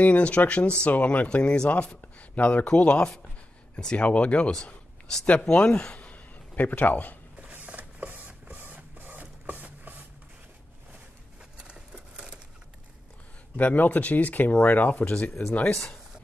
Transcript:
Instructions, so I'm going to clean these off now they're cooled off and see how well it goes. Step one, paper towel. That melted cheese came right off, which is nice.